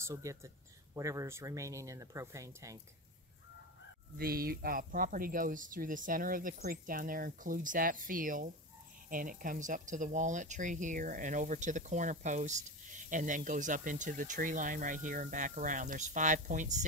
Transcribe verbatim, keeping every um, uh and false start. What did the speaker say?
Also get the whatever's remaining in the propane tank. The uh, property goes through the center of the creek down there, includes that field, and it comes up to the walnut tree here and over to the corner post, and then goes up into the tree line right here and back around. There's five point six.